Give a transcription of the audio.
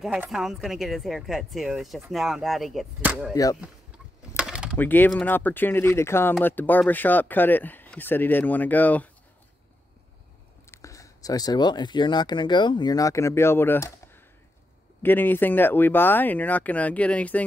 Guys, Talon's going to get his hair cut too. It's just now Daddy gets to do it. Yep. We gave him an opportunity to come let the barbershop cut it. He said he didn't want to go. So I said, well, if you're not going to go, you're not going to be able to get anything that we buy, and you're not going to get anything.